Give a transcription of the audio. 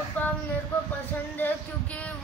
पापा मेरे को पसंद है क्योंकि।